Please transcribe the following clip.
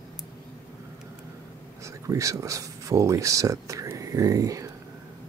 It's like we fully set 3.